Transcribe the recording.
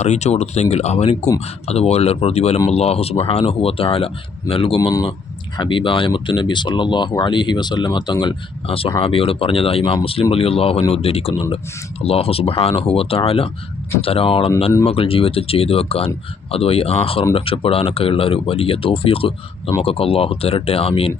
അറിയിച്ചു കൊടുത്തതെങ്കിൽ അവനക്കും അതുപോലുള്ള പ്രതിഫലം അള്ളാഹു സുബ്ഹാനഹു വതആല നൽകുമെന്ന് ഹബീബായ മുത്തുനബി സല്ലല്ലാഹു അലൈഹി വസല്ലമ തങ്ങൾ ആ സ്വഹാബിയോട് പറഞ്ഞതായി ഇമാം മുസ്ലിം റളിയല്ലാഹു അൻഹു ഉദ്ധരിക്കുന്നുണ്ട്. അള്ളാഹു സുബ്ഹാനഹു വതആല ധാരാളം നന്മകൾ ജീവിതത്തിൽ ചെയ്തു വെക്കാനും അതുവഴി ആഖിറം രക്ഷപ്പെടാനൊക്കെയുള്ള ഒരു വലിയ തൗഫീഖ് നമുക്കൊക്കെ അള്ളാഹു തരട്ടെ. ആമീൻ.